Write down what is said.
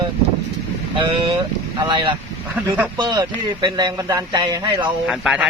อะไรล่ะ ยูทูบเบอร์ที่เป็นแรงบันดาลใจให้เรา ผ่านไปท้าย